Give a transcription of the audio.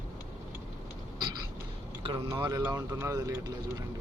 ఇక్కడ ఉన్న వాళ్ళు ఎలా ఉంటున్నారో తెలియట్లేదు చూడండి.